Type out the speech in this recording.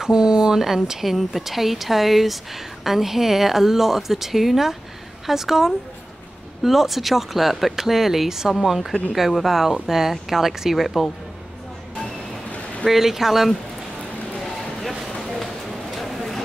Corn and tinned potatoes, and here a lot of the tuna has gone. Lots of chocolate, but clearly someone couldn't go without their Galaxy Ritball. Really, Callum? Yep.